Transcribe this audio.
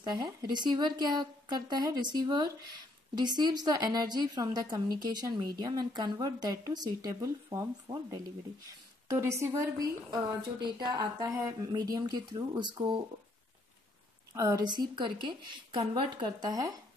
है। रिसीवर क्या करता है? Receiver receives the energy from the communication medium and convert that to suitable form for delivery. तो receiver भी जो डेटा आता है मीडियम के थ्रू उसको रिसीव करके कन्वर्ट करता है।